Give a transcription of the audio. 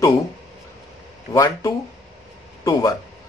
2 1 2 2 1.